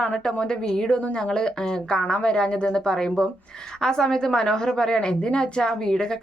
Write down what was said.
കേട്ടോ മോന്റെ വീടൊന്നും ഞങ്ങൾ കാണാൻ വരാഞ്ഞതെന്ന് പറയുമ്പം ആ സമയത്ത് മനോഹർ പറയാണ്, എന്തിനാ അച്ഛാ വീടൊക്കെ